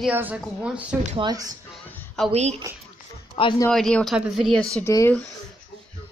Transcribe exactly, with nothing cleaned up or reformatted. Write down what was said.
Videos like once or twice a week. I have no idea what type of videos to do.